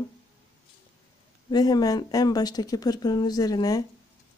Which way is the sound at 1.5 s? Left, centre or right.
Centre.